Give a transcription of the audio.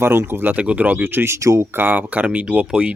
Warunków dla tego drobiu, czyli ściółka, karmidło, poidło.